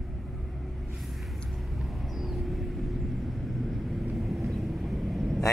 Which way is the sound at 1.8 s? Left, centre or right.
Centre.